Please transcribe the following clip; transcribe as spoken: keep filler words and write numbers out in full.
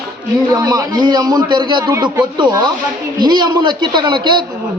ಈ ಅಮ್ಮ ಈ ಅಮ್ಮನ ತೆರಿಗೆ ದುಡ್ಡು ಕೊಟ್ಟು ಈ ಅಮ್ಮನ ಅಕ್ಕಿ ತಗೊಳಕ್ಕೆ.